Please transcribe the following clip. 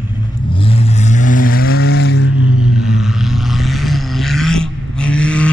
(no speech)